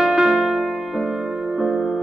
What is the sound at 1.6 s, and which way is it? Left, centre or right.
Music, centre.